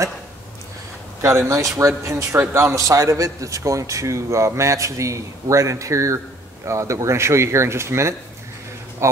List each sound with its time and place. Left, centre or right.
1.2 s a man's voice: right